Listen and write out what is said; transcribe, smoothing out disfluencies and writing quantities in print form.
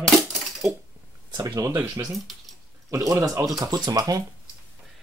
Oh, jetzt habe ich ihn runtergeschmissen. Und ohne das Auto kaputt zu machen,